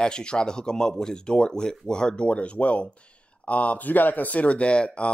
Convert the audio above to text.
Actually tried to hook him up with his daughter, with her daughter as well. Because you got to consider that.